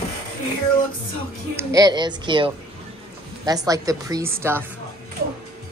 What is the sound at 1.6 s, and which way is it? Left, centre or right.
A woman's voice, centre.